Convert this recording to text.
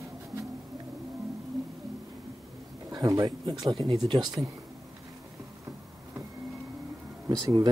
Handbrake looks like it needs adjusting. Missing